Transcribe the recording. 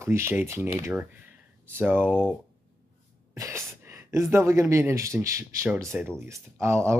Cliche teenager. So this is definitely going to be an interesting show, to say the least.